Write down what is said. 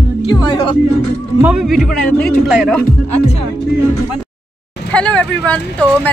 के भयो? म भी वीडियो बनाइरहेको थिएँ कि चुप लागेर। अच्छा। हेलो एवरीवन, तो मैं।